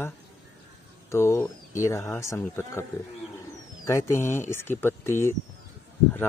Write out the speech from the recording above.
तो ये रहा समीपत का पेड़। कहते हैं इसकी पत्ती।